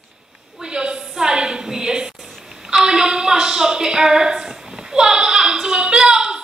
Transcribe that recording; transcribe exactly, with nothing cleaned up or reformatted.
With your solid waste, and when you mash up the earth, what will happen to a blouse?